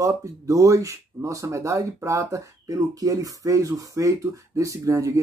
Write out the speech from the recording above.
Top 2, nossa medalha de prata, pelo que ele fez, o feito desse grande guerreiro.